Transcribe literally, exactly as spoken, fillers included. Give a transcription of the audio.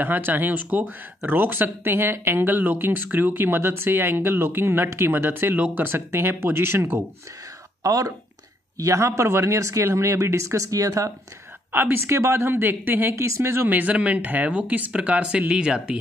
जहां चाहें उसको रोक सकते हैं angle locking screw की मदद से या angle locking नट की मदद से लॉक कर सकते हैं पोजीशन को। और यहाँ पर वर्नियर स्केल हमने अभी डिस्कस किया था। अब इसके बाद हम देखते हैं कि इसमें जो मेजरमेंट है वो किस प्रकार से ली जाती है।